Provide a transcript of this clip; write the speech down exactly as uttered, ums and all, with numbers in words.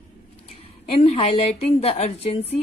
In highlighting the urgency.